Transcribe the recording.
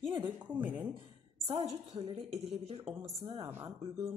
Yine de Kummer'in sadece tolere edilebilir olmasına rağmen.